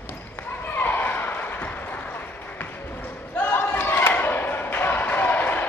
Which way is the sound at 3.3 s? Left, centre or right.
Left.